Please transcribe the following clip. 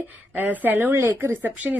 സലൂണിലേക്ക് reception.